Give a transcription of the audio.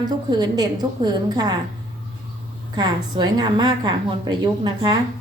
ทุกผืนเด่นทุกผืนค่ะ ค่ะ สวยงามมากค่ะโฮนประยุกต์นะคะ